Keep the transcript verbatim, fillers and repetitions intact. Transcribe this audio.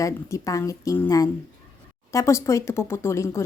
Di pangit tingnan. Tapos po ito puputulin ko.